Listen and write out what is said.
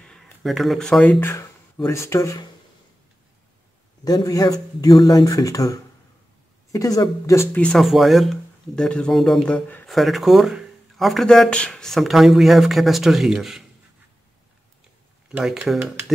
Metal oxide varistor. Then we have dual line filter. It is a just piece of wire that is wound on the ferrite core. After that, sometime we have capacitor here, like